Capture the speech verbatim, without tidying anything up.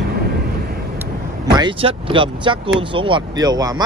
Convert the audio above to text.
Máy chất gầm chắc, côn số ngoặt, điều hòa mát.